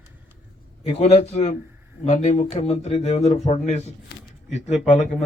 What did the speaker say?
एकूणच माननीय मुख्यमंत्री देवेंद्र फडणवीस, इथले पालकमंत्री.